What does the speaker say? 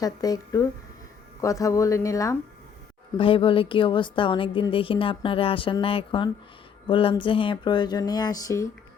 সাথে একটু কথা বলে নিলাম। ভাই বলে কি অবস্থা, অনেকদিন দেখি না আপনারা, আসেন না এখন। বললাম যে হ্যাঁ, প্রয়োজনে আসি।